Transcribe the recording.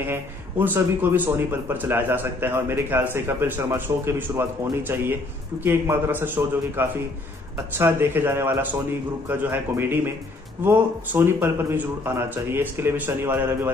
हैं, उन सभी को भी सोनी पल पर चलाया जा सकता है। और मेरे ख्याल से कपिल शर्मा शो की भी शुरुआत होनी चाहिए, क्योंकि एकमात्र ऐसा शो जो कि काफी अच्छा देखे जाने वाला सोनी ग्रुप का जो है कॉमेडी में, वो सोनी पल पर भी जरूर आना चाहिए। इसके लिए भी शनिवार या रविवार।